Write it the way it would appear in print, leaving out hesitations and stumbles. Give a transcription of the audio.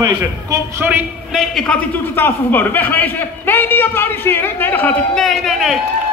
Wegwezen. Kom, sorry. Nee, ik had die toetertafel verboden. Wegwezen. Nee, niet applaudisseren. Nee, dat gaat niet. Nee, nee, nee.